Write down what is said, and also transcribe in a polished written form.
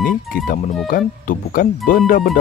Ini kita menemukan tumpukan benda-benda.